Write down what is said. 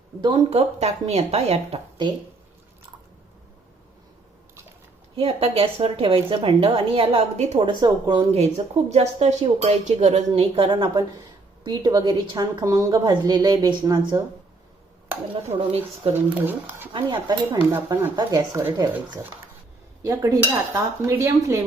2 cup ताक मी आता यात टाकते. हे आता गॅसवर ठेवायचं भांडं आणि याला अगदी थोडंसं उकळून घ्यायचं. खूप जास्त अशी उकळायची गरज नाही, कारण आपण पीठ वगैरे छान खमंग भाजलेलं आहे बेसनाचं. याला थोडं मिक्स करून घेऊ आणि आता हे भांडं आपण आता गॅसवर ठेवायचं. या कढीला आता मीडियम फ्लेम.